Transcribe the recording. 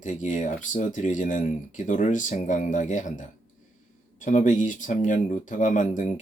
되기에 앞서 드려지는 기도를 생각나게 한다. 1523년 루터가 만든